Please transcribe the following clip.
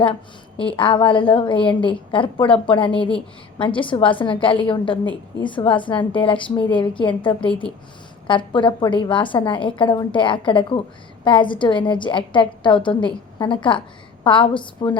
ఈ ఆవాలలో వేయండి. కర్పూరం పొడి అనేది మంచి సువాసన కలిగి ఉంటుంది. ఈ సువాసన అంటే లక్ష్మీదేవికి ఎంతో ప్రీతి. కర్పూర పొడి వాసన ఎక్కడ ఉంటే అక్కడకు positive energy attract అవుతుంది. కనుక పావు స్పూన్.